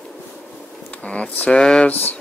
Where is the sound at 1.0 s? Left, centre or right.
Left.